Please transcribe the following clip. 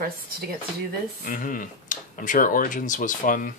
For us to get to do this. Mm-hmm. I'm sure Origins was fun.